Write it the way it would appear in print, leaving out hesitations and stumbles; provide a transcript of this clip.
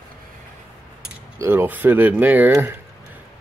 It'll fit in there.